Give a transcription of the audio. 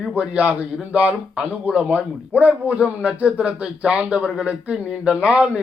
இழுபறியாக இருந்தாலும் அனுகூலமாய் முடியும். புனர்பூசம் நட்சத்திரத்தை சார்ந்தவர்களுக்கு நீண்ட நாள்